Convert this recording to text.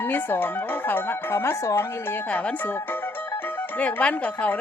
มี 2 โอ้ เข้ามา 2 อีหลีค่ะ วันศุกร์ เลขวันก็เข้า